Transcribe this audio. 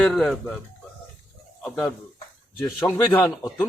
আপনার যে সংবিধান অত্যন্ত।